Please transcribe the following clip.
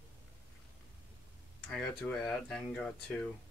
I got to it, then got to.